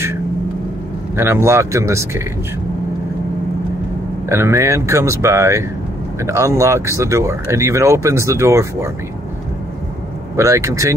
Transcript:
And I'm locked in this cage. And a man comes by and unlocks the door and even opens the door for me. But I continue.